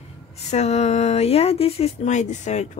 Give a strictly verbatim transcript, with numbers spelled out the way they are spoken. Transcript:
So yeah, this is my dessert.